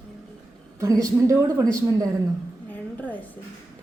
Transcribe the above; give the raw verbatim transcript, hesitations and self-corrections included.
പണിഷ്മെൻറ്റോട് punishment ആയിരുന്നു. രണ്ട് പ്രാവശ്യം.